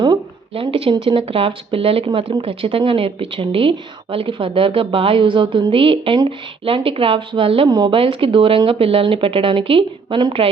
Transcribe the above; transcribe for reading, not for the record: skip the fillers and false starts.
ఇలాంటి చిన్న చిన్న క్రాఫ్ట్స్ పిల్లలకి మాత్రం ఖచ్చితంగా నేర్పించండి, వాళ్ళకి ఫర్దర్గా బాగా యూజ్ అవుతుంది. అండ్ ఇలాంటి క్రాఫ్ట్స్ వల్ల మొబైల్స్కి దూరంగా పిల్లల్ని పెట్టడానికి మనం ట్రై.